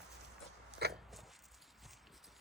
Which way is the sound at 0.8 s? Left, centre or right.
Right.